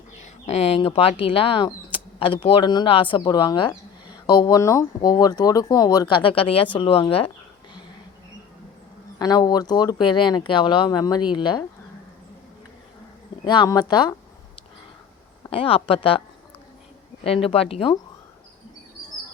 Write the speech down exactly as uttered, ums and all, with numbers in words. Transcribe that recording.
எங்கள் பாட்டிலாம் அது போடணுன்னு ஆசைப்படுவாங்க. ஒவ்வொன்றும் ஒவ்வொரு தோடுக்கும் ஒவ்வொரு கதை கதையாக சொல்லுவாங்க. ஆனால் ஒவ்வொரு தோடு பேர் எனக்கு அவ்வளோவா மெமரி இல்லை. இது அம்மத்தா, இது அப்பத்தா, ரெண்டு பாட்டியும்.